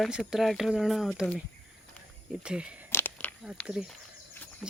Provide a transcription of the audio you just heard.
17-18 जण आहोत आम्ही इथे रात्री.